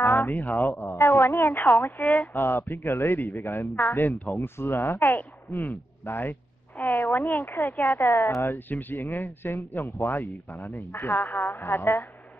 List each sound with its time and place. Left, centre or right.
0.0 s speech: left
2.3 s speech: left
4.4 s speech: left
8.1 s speech: left
8.5 s speech: left